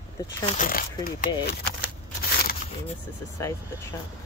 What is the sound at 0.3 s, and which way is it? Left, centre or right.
Speech, centre.